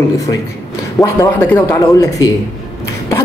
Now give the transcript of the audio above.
الافريقي. واحدة واحدة كده وتعالى أقول لك في إيه. الاتحاد.